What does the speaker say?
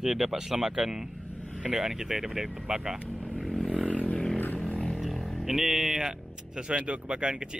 Dia dapat selamatkan kenderaan kita daripada terbakar. Ini sesuai untuk kebakaran kecil.